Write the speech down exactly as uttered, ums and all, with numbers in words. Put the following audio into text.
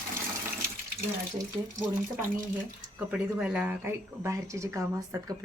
घराच्या इथे बोरिंगचं पाणी आहे. कपडे धुवायला, काही बाहेरचे जे कामं असतात, कपडे.